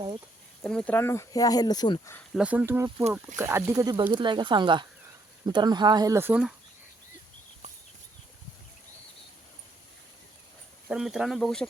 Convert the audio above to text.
आहेत. तर मित्रांनो, हे आहे लसूण. लसूण तुम्ही आधी कधी बघितलं आहे का सांगा. मित्रांनो, हा आहे लसूण. तर मित्रांनो, बघू शकता.